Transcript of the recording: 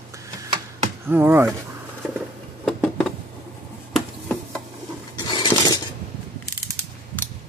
All right.